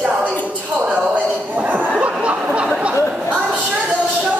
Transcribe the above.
Doubting Toto anymore. I'm sure they'll show